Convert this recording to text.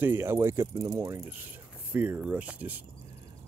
I wake up in the morning, just fear rush just.